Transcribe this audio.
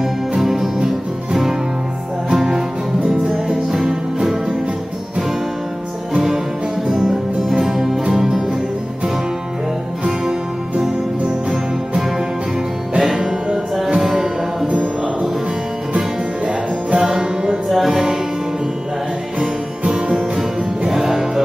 เป็นเพราะใจเราอ่อน อยากทำหัวใจข้างใน อยาก